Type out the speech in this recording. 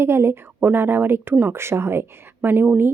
গেলে ওনার আবার একটু নকশা হয়, মানে উনি।